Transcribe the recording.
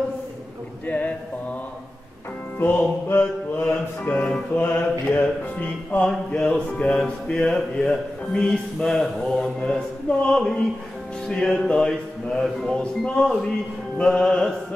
Kde pak? V tom betlémském chlévě při andělském zpěvě my jsme ho neznali, světa jsme poznali.